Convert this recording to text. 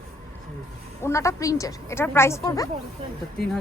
ওড়নাটা প্রিন্টের। এটার প্রাইস পড়বে? এটা 3000।